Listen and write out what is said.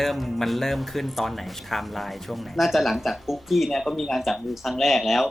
มันเริ่มขึ้นตอนไหนไทม์ไลน์ช่วงไหน น่าจะหลังจากคุกกี้เนี่ยก็มีงานจับมือครั้งแรกแล้ว